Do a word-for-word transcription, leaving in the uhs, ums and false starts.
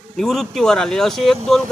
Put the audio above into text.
निवृत्तीवर आले. असे एक दोन.